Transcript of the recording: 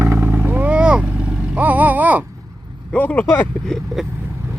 โอ้ โอ้โห ยกเลย